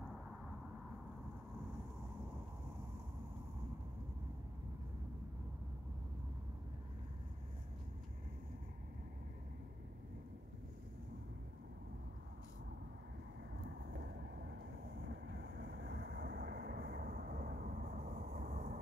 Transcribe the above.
(no speech)